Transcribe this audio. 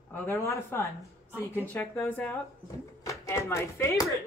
Oh, they're a lot of fun. So you can check those out. And my favorite